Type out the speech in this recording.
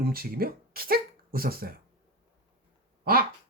움직이며 키득 웃었어요. 아!